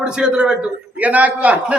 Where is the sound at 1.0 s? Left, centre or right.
Right.